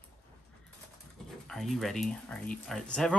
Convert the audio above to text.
Are you ready? Is everyone